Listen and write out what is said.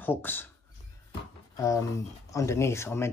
Hooks underneath are meant